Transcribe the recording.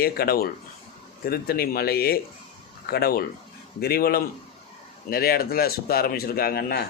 கடவுள், திருத்தணி மலையே கடவுள். கிரிவலம் நிறைய இடத்துல சுற்ற ஆரம்பிச்சிருக்காங்கன்னா.